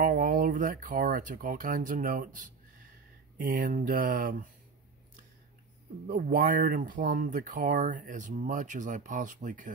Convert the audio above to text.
All over that car. I took all kinds of notes and wired and plumbed the car as much as I possibly could.